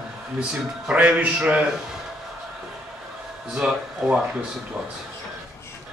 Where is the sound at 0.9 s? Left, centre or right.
Right.